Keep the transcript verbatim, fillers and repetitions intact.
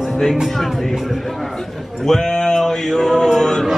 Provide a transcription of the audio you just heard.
Things should be. Well, you're